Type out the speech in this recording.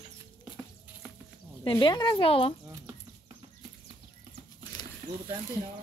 Tem bem a graviola. Globo tá não tem não.